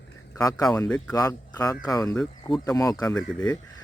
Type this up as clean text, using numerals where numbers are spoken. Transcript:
காக்கா வந்து கூட்டமாக உட்காந்துருக்குது.